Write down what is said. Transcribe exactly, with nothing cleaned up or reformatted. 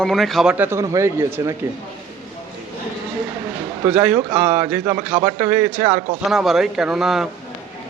আমার মনে হয় খাবারটা এতক্ষণ হয়ে গিয়েছে নাকি? তো যাই হোক, যেহেতু আমার খাবারটা হয়ে গেছে, আর কথা না বাড়াই, কেননা।